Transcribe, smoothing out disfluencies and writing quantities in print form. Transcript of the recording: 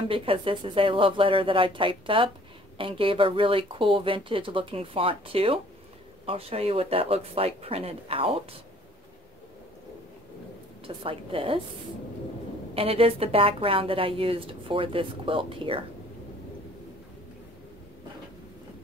Because this is a love letter that I typed up and gave a really cool vintage looking font too. I'll show you what that looks like printed out. Just like this. And it is the background that I used for this quilt here.